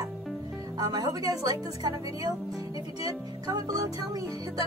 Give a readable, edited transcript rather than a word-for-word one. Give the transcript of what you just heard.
I hope you guys liked this kind of video. If you did, comment below, tell me, hit that